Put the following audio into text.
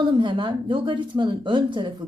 Hemen logaritmanın ön tarafı.